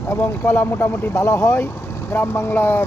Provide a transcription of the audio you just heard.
এবং কলা মোটামুটি ভালো হয়। গ্রাম বাংলা।